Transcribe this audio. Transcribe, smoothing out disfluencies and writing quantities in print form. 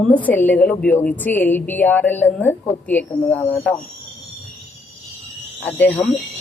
സെല്ലുകൾ ഉപയോഗിച്ച് LBRL എന്ന് കൊത്തിയേക്കുന്നതാണ് കേട്ടോ. അദ്ദേഹം.